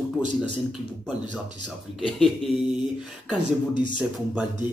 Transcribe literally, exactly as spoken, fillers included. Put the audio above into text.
Surtout aussi la scène qui vous parle des artistes africains. Quand je vous dis Saifon Baldé,